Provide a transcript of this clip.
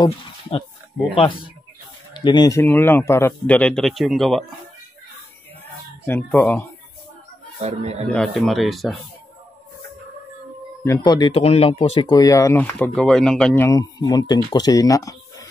At bukas, linisin mo lang para dire-diretso yung gawa. Yan po oh. Si Ate Marisa. Yan po, dito ko lang po si Kuya ano, paggawain ng kanyang munting kusina.